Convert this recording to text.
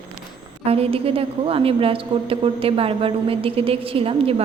আর এদিকে দেখো আমি ব্রাশ করতে করতে বারবার রুমের দিকে দেখছিলাম যে।